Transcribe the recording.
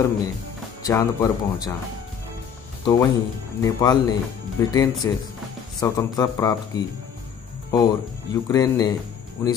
में चांद पर पहुंचा। तो वहीं नेपाल ने ब्रिटेन से स्वतंत्रता प्राप्त की और यूक्रेन ने।